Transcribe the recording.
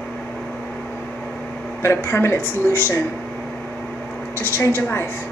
But a permanent solution, just change your life.